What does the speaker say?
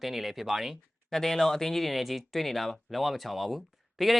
သင်းတွေလည်းဖြစ်ပါတယ်။နှစ်သင်းလုံးအသင်းကြီးတွေနဲ့ကြီးတွေ့နေတာလုံးဝမချောင်ပါဘူး။ပြီးခဲ့တဲ့